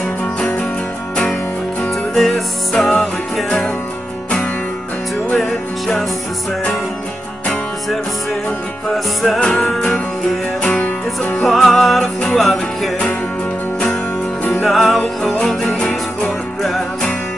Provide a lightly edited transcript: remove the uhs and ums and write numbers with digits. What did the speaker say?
I could do this all again, I'd do it just the same, 'cause every single person here is a part of who I became. And I will hold these photographs.